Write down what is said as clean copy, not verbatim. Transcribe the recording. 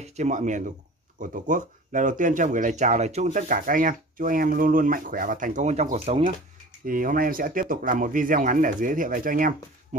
Trên mọi miền của Tổ quốc. Lời đầu tiên cho em gửi lời chào, lời chúc tất cả các anh em, chúc anh em luôn luôn mạnh khỏe và thành công trong cuộc sống nhé. Thì hôm nay em sẽ tiếp tục làm một video ngắn để giới thiệu về cho anh em.